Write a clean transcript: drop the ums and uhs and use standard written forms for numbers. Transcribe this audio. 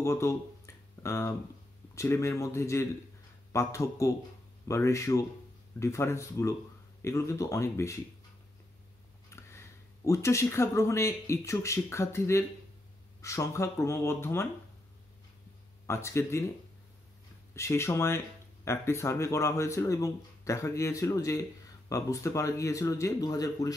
গত ছেলেমেয়ের মধ্যে যে পার্থক্য বা রেশিও ডিফারেন্সগুলো, এগুলো কিন্তু অনেক বেশি। উচ্চশিক্ষা গ্রহণে ইচ্ছুক শিক্ষার্থীদের সংখ্যা ক্রমবর্ধমান আজকের দিনে। সেই সময় একটি সার্ভে করা হয়েছিল এবং দেখা গিয়েছিল যে বা বুঝতে পারা গিয়েছিল যে 2020।